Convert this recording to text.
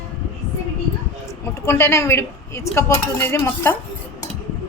ముట్టుకుంటేనే ఇచ్చుకపోతుంది ఇది మొత్తం.